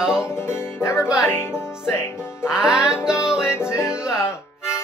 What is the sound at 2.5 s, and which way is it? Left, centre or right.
Music, centre.